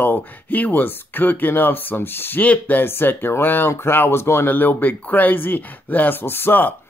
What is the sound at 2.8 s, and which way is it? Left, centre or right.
Speech, left.